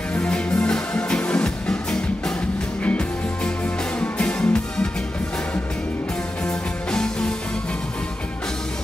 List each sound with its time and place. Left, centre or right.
0.1 s music: centre
4.0 s music: centre
6.4 s music: centre